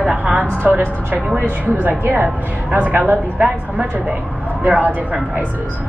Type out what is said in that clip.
That Hans told us to check in with, he was like, yeah. And I was like, I love these bags. How much are they? They're all different prices.